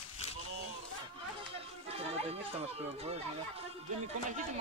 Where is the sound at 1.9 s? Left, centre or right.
Centre.